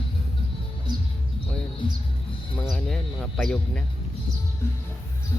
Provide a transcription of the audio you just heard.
Ayun. Mga ano yan, mga payog na.